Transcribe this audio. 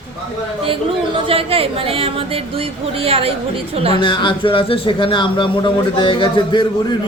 এগুলো অন্য জায়গায় মানে আমাদের 2 ভরি 2.5 ভরি চলে মানে আঁচড় আছে, সেখানে আমরা মোটামুটি দেখা গেছে 1.5 ভরির।